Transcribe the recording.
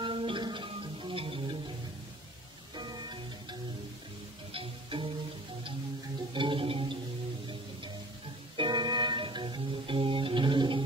(no speech)